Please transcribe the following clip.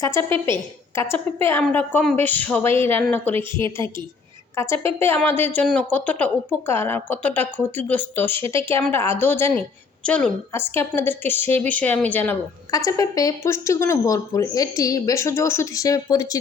কাঁচা পেঁপে আমরা কম বেশ সবাই রান্না করে খেয়ে থাকি। কাঁচা পেঁপে আমাদের জন্য কতটা উপকার আর কতটা ক্ষতিগ্রস্ত সেটা কি আমরা আদৌ জানি? চলুন আজকে আপনাদেরকে সেই বিষয়ে আমি জানাবো। কাঁচা পেঁপে পুষ্টিগুণে ভরপুর, এটি ভেষজ ওষুধ হিসেবে পরিচিত।